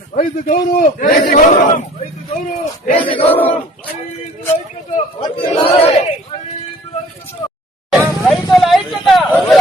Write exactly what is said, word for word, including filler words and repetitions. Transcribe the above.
రైతు గౌరవం, రైతు గౌరవం, రైతుల ఐక్యత. రైతుల ఐక్యత.